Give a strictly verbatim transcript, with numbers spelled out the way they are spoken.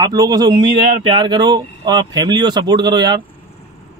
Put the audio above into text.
आप लोगों से उम्मीद है यार, प्यार करो और फैमिली को सपोर्ट करो यार।